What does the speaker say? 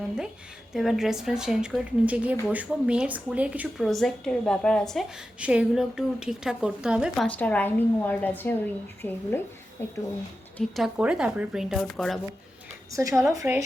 তো এবার dress fresh change করে একটু নিচে গিয়ে বসবো। মেয়ের স্কুলের কিছু প্রজেক্টের ব্যাপার আছে, সেইগুলো একটু ঠিকঠাক করতে হবে। 5টা রাইমিং ওয়ার্ড আছে, সেইগুলোই একটু ঠিকঠাক করে তারপরে প্রিন্ট আউট করাবো। সো চলো ফ্রেশ।